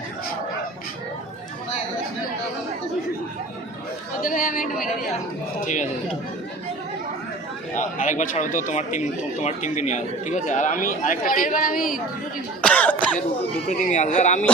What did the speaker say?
ওদের ভাই আমি একটা মেরে দিই। ঠিক আছে, আরেকবার ছাড়ো তো, তোমার টিমকে নিয়ে আসবো, ঠিক আছে? আর আমি আরেকটা টিম পরের বার আমি দুটো টিম। দুটো টিমই আসবে আর আমি।